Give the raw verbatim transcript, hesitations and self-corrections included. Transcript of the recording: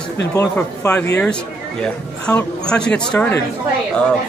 Been bowling for five years. Yeah. How how'd you get started? Uh,